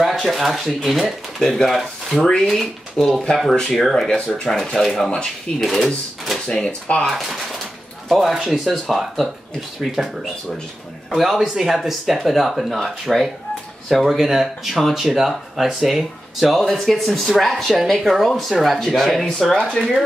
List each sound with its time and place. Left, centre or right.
0.0 s speech: centre
6.4 s speech: centre
7.1 s speech: centre
11.1 s speech: centre